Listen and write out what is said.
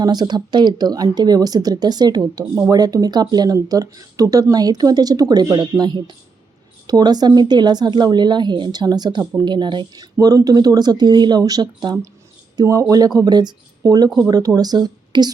असं थापता येतं आणि ते व्यवस्थितरित्या सेट होतं. मग वड्या तुम्ही कापल्यानंतर तुटत नाहीत किंवा त्याचे तुकडे पडत नाहीत. थोडासा मी तेलाचा हात लावलेला आहे आणि छान असं थापून घेणार आहे. वरून तुम्ही थोडंसं तीळही लावू शकता किंवा ओलं खोबरं थोडंसं किस.